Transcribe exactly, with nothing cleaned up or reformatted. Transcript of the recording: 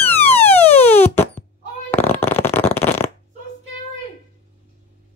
Oh my God! So scary!